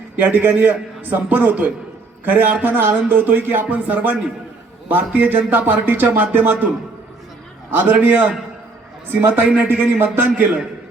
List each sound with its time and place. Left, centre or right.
0.2 s a man's voice: right
7.7 s speech: right
9.0 s speech: right
10.2 s a man's voice: right